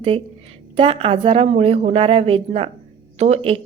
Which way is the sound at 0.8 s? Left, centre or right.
Centre.